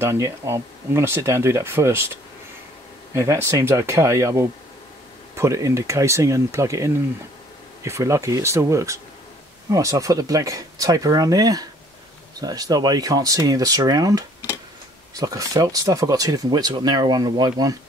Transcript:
Done yet. I'm going to sit down and do that first. And if that seems okay, I will put it in the casing and plug it in, and if we're lucky it still works. Alright, so I put the black tape around there, so that way you can't see any of the surround. It's like a felt stuff. I've got two different widths. I've got a narrow one and a wide one.